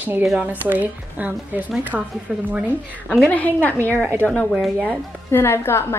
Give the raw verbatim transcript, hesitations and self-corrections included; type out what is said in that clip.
Needed, honestly. Um, there's my coffee for the morning. I'm gonna hang that mirror. I don't know where yet. Then I've got my